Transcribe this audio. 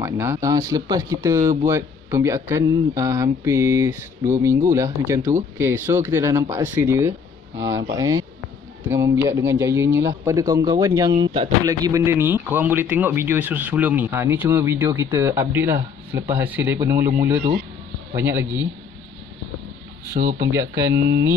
Makna. Selepas kita buat pembiakan hampir 2 minggu lah macam tu. Okay, so kita dah nampak hasil dia. Nampak eh, tengah membiak dengan jayanya lah. Pada kawan-kawan yang tak tahu lagi benda ni, korang boleh tengok video sebelum ni. Ni cuma video kita update lah selepas hasil daripada mula-mula tu. Banyak lagi. So pembiakan ni.